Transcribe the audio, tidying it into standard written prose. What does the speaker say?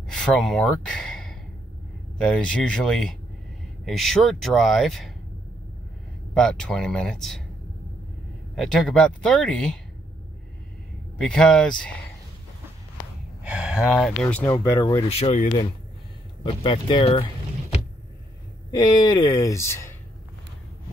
From work. That is usually a short drive, about 20 minutes. It took about 30 because there's no better way to show you than look back there. It is.